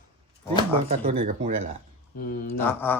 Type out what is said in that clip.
นี่เบิ่งแต่ตัวนี้ก็ฮู้ได้ล่ะ เนาะ เอา